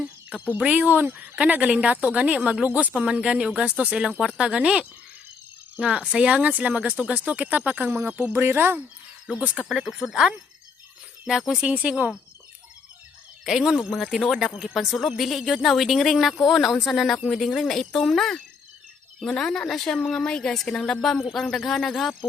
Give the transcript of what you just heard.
Kapobrehon kana galing dato gani maglugos pa man gani og gastos sa ilang kwarta gani. Nga sayangan sila magasto-gasto, kita pa kang mga pobre ra. Lugos ka palit og sudan. Na akong singsing oh. Kaingon mo mga tinuod akong gipangsulob, dili gyud na wedding ring nako oh, naunsa na na akong wedding ring na itom na. Ngun ana na siya, mga may guys, kanang labam ko kang daghanag hapon.